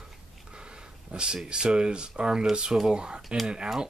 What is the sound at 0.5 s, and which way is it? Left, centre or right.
Speech, right.